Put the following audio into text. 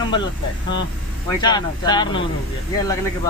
Number लगता है। हाँ, वही 4 नंबर हो गया। ये लगने के बाद।